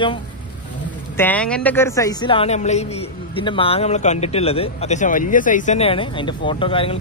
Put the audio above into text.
തേങ്ങന്റെ ഒക്കെ ഒരു സൈസിലാണ് നമ്മൾ ഈ ഇതിന്റെ മാങ്ങ നമ്മൾ കണ്ടിട്ടുള്ളത്. അത്യാവശ്യം വലിയ സൈസ് തന്നെയാണ്. അതിന്റെ ഫോട്ടോ കാര്യങ്ങൾ.